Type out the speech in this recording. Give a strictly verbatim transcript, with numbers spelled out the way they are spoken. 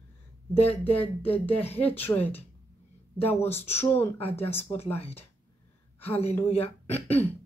The, the, the, the hatred that was thrown at their spotlight. Hallelujah.